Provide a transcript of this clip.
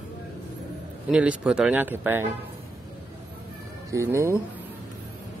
Ini list botolnya gepeng. Sini.